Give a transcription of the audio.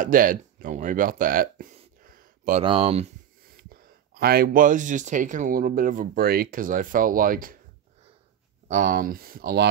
Dead. Don't worry about that. But I was just taking a little bit of a break because I felt like a lot